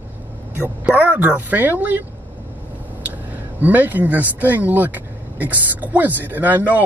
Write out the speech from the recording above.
Your burger, family. Making this thing look exquisite. And I know